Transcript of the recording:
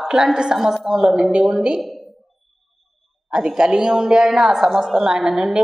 అట్లాంటి సమస్తంలో నిండి ఉండి, అది కలిగి ఉండి ఆయన ఆ సమస్తంలో ఆయన నిండి.